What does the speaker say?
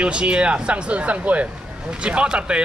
上青的啊，上市上柜，一包10块。